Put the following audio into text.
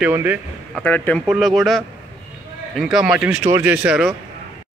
ఉంది. అక్కడ టెంపుల్లో కూడా ఇంకా మట్టిని స్టోర్ చేశారు.